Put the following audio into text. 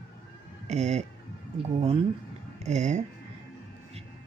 এ গুণ এ।